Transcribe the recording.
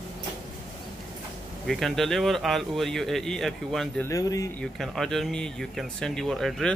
We can deliver all over UAE. If you want delivery, you can order me, you can send your address.